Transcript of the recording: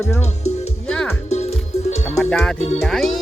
พี่น้องย่า ธรรมดาที่ไหน